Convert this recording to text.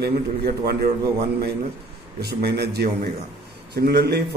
Limit, you will get 1 divided by 1 minus s minus j omega. Similarly,